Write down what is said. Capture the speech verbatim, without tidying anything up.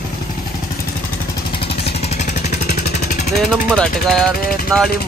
ये नंबर हटका यार, ये नाली।